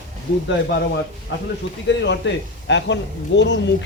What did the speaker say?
দুধ দেয় 12 মাস। আসলে সত্যিকারই অর্থে এখন গরুর মুখে।